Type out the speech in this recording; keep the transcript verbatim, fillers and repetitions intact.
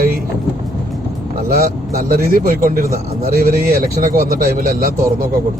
നല്ല നല്ല രീതിയിൽ പോയിക്കൊണ്ടിരുന്ന. അന്നേരം ഇവർ ഈ ഇലക്ഷനൊക്കെ വന്ന ടൈമിൽ എല്ലാം തുറന്നൊക്കെ കൊടുത്തു.